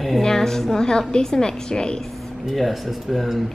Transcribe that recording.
Now she's going to help do some x-rays. Yes, it's been.